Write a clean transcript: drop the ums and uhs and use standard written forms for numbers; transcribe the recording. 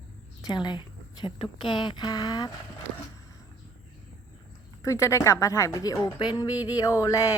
เสียงอะไรเสียงตุ๊กแกครับ เพิ่งจะได้กลับมาถ่ายวิดีโอเป็นวิดีโอแร